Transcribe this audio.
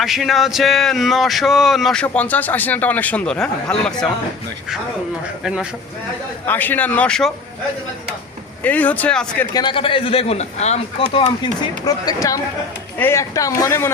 আশিনা হচ্ছে 900, 950। আশিনাটা অনেক সুন্দর, হ্যাঁ, ভালো লাগছে আমার। 900, 900, আশিনা 900। এই হচ্ছে আজকের কেনাকাটা। এই যে দেখুন আম, কত আম কিনছি, প্রত্যেকটা আম, এই একটা আম মানে মনে।